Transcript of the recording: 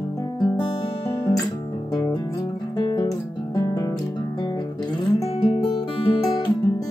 (no speech)